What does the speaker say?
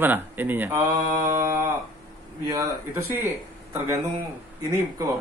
Mana ininya? Ya itu sih tergantung ini ke.